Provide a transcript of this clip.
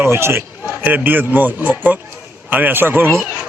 হচ্ছে। এটা বৃহৎ লক্ষ্য। আমি আশা করব।